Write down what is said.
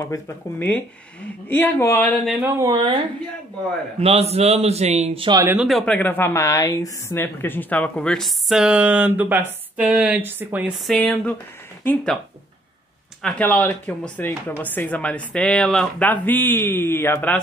Coisa pra comer. E agora, né, meu amor? E agora? Nós vamos, gente. Olha, não deu pra gravar mais, né? Porque a gente tava conversando bastante, se conhecendo. Então, aquela hora que eu mostrei pra vocês a Maristela, Davi, abraço.